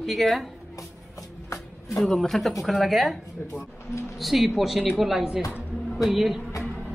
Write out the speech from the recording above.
ꯈꯤꯒꯦ꯫ ꯑꯗꯨꯒ ꯃꯊꯛꯇ ꯄꯨꯈꯠꯂꯒꯦ꯫ ꯁꯤꯒꯤ ꯄꯣꯠꯁꯤꯅꯤꯀꯣ ꯂꯥꯛꯏꯁꯦ ꯑꯩꯈꯣꯏꯒꯤ।